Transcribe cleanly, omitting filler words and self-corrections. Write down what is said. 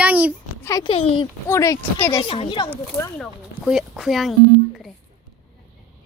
고양이 살쾡이 뿔을 찍게 됐습니다. 아니라고, 너 고양이라고. 고양이 그래.